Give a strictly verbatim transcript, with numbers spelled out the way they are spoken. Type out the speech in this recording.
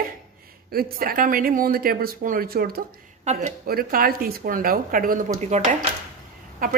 ആക്കാൻ വേണ്ടി മൂന്ന് ടേബിൾ സ്പൂൺ ഒഴിച്ചു കൊടുത്തു. അത് ഒരു കാൽ ടീസ്പൂൺ ഉണ്ടാവും. കടുകൊന്ന് പൊട്ടിക്കോട്ടെ. അപ്പോൾ.